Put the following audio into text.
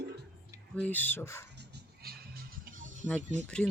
Вийшов на Дніпрі.